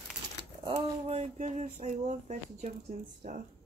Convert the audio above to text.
Oh my goodness, I love Betsey Johnson stuff.